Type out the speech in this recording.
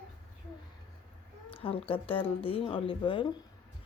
হালকা তেল দিই, অলিভ অয়েল।